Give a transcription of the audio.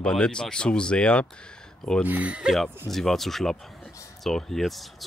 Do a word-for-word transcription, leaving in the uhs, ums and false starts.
Aber nicht zu sehr. Und ja, sie war zu schlapp. So, jetzt.